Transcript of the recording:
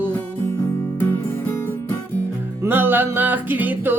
На ланах квітують.